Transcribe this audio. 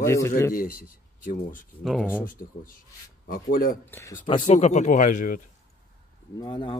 уже 10 лет? 10, Тимошки. Ну, Ого. что ж ты хочешь? А Коля спросил А сколько Коля, попугай живет? Ну, она.